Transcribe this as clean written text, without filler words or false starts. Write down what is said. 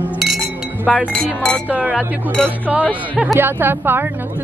Mbarësi motër, aty ku do shkosh. Pjata e parë në këtë.